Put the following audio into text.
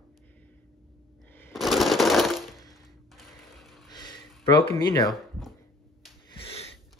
Broken, you know.